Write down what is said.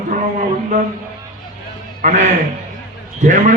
ચરણોમાં વંદન. અને જેમણે